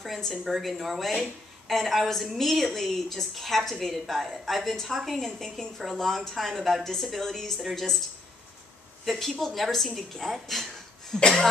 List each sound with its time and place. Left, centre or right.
0.0 s speech: centre
9.0 s a woman's voice: centre
11.1 s speech: centre